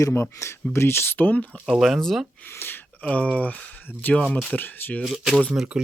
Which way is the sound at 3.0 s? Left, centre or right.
Centre.